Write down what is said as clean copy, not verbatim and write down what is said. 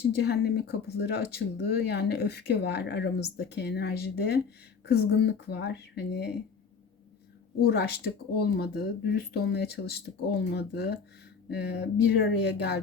Cehennemin kapıları açıldı. Yani öfke var aramızdaki enerjide. Kızgınlık var. Hani uğraştık olmadı. Dürüst olmaya çalıştık olmadı. Bir araya geldik.